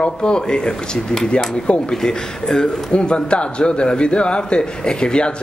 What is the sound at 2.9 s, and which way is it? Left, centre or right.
A man's voice, left.